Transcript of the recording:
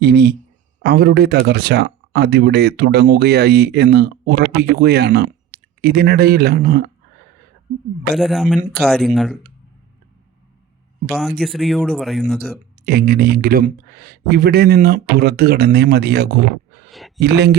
ഇനി അവരുടെ തകർച്ച അതിവിടെ തുടങ്ങുകയായി എന്ന് ഉറപ്പിക്കുകയാണ്. ഇതിനിടയിലാണ് ബലരാമൻ കാര്യങ്ങൾ ഭാഗ്യശ്രീയോട് പറയുന്നത്. എങ്ങനെയെങ്കിലും ഇവിടെ നിന്ന് പുറത്തു കടന്നേ മതിയാകൂ, ഇല്ലെങ്കിൽ.